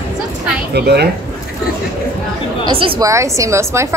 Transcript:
So tiny. Feel better? This is where I see most of my friends.